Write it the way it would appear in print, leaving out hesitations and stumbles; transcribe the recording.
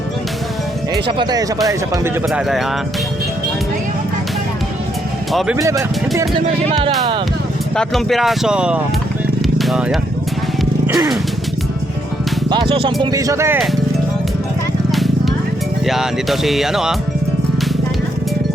Eh, isa pa tayo, isa pa tayo, isa pang video pa tayo, ha? Oh, bibili ba? Hindi mo si Madam. Tatlong piraso. Oh, yan. Baso, 10 piso, te. Yan, dito si ano, ah.